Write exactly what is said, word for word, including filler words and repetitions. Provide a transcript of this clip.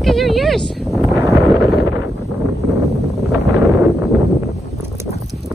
Look at your ears.